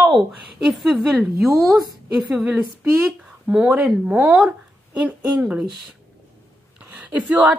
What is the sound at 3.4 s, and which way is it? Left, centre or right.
Speech, centre.